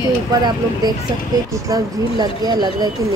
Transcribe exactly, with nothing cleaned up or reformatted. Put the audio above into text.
ऊपर आप लोग देख सकते हैं कितना भीड़ लग गया, लग रहा है कि।